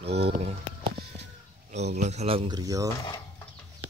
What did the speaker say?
Lho. Lho, kula salam griya.